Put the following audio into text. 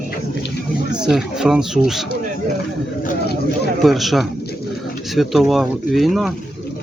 Це француз. Перша світова війна.